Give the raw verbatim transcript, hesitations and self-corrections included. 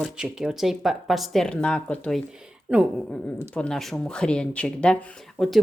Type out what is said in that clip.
Оцей па- пастернак, отой, ну, м, по-нашому хренчик, да? От.